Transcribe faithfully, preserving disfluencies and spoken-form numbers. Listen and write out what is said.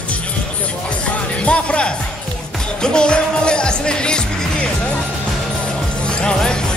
Mafra, tu não leu as letrinhas pequenininhas, né? Não, né?